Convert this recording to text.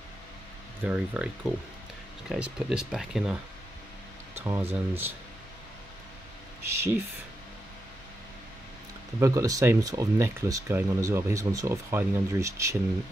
Very, very cool. Okay, let's put this back in a Tarzan's sheath. They've both got the same sort of necklace going on as well, but his one's sort of hiding under his chin.